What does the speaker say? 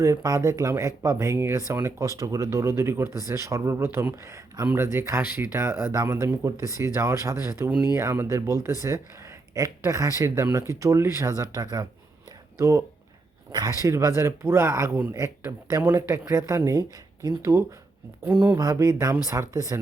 পা দেখলাম এক পা ভেঙে গেছে, অনেক কষ্ট করে দৌড়াদৌড়ি করতেছে। সর্বপ্রথম আমরা যে খাসিটা দামাদামি করতেছি, যাওয়ার সাথে সাথে উনি আমাদের বলতেছে একটা খাসির দাম নাকি 40,000 টাকা। তো খাসির বাজারে পুরা আগুন, একটা তেমন একটা ক্রেতা নেই, কিন্তু কোনোভাবেই দাম ছাড়তেছে না।